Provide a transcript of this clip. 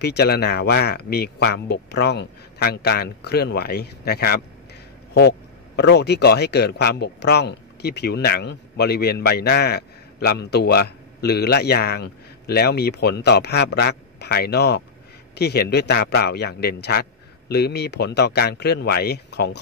พิจารณาว่ามีความบกพร่องทางการเคลื่อนไหวนะครับ 6. โรคที่ก่อให้เกิดความบกพร่องที่ผิวหนังบริเวณใบหน้าลำตัวหรือละยางแล้วมีผลต่อภาพลักษณ์ภายนอก ที่เห็นด้วยตาเปล่าอย่างเด่นชัดหรือมีผลต่อการเคลื่อนไหวของ